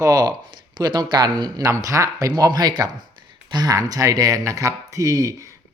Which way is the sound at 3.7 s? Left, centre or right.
Right.